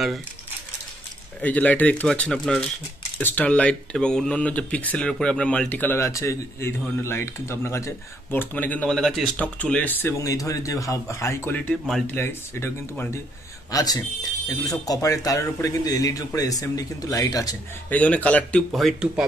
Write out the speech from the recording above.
আর এই যে লাইটটা দেখতে পাচ্ছেন আপনার স্টার লাইট এবং অন্য অন্য যে পিক্সেলের উপরে আপনার মাল্টি কালার আছে, এই ধরনের লাইট কিন্তু আপনার কাছে বর্তমানে কিন্তু আমাদের কাছে স্টক চলে এসেছে। এবং এই ধরনের যে হাই কোয়ালিটির মাল্টি লাইট, এটাও কিন্তু মাল্টি আছে। এগুলো সব কপারের তারের উপরে কিন্তু এলইডির উপরে এসএমডি কিন্তু লাইট আছে। এই ধরনের colour tube, white tube.